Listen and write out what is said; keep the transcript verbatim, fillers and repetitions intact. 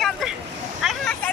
Arkadaşlar.